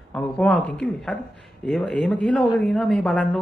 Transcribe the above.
මම උපමාවකින් කිව්වේ. හරි. එහෙම කියලා ඔක කියනවා මේ බලන්න.